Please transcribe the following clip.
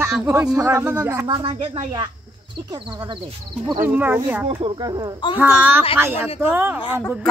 Bui maliya. Nang ma de naya. Thik khe sakha de. Bui maliya. Ha, kaya to, ang bo.